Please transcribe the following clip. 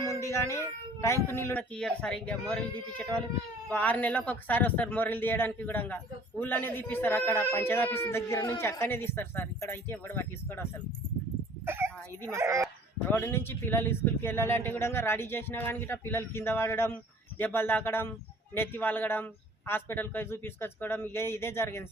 ఉంది కానీ టైంకు నీళ్ళు తీయరు సరిగ్గా. మోరీలు తీపించేట వాళ్ళు 6 నెలలకు ఒకసారి వస్తారు మోరీలు తీయడానికి కూడా. ఊళ్ళోనే తీపిస్తారు, అక్కడ పంచాయతీ ఆఫీస్ దగ్గర నుంచి అక్కడనే తీస్తారు సార్. ఇక్కడ అయితే ఎవడు పట్టించుకోడు అసలు. ఇది మా సమస్య. రోడ్డు నుంచి పిల్లలు స్కూల్కి వెళ్ళాలంటే కూడా రెడీ చేసినా కానీ గిట్ట పిల్లలు కింద పడడం, దెబ్బలు తాకడం, నెత్తి వలగడం, హాస్పిటల్కి పోయి చూపించుకొచ్చుకోవడం ఇదే జరిగింది.